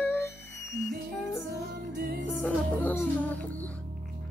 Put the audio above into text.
Need some distraction.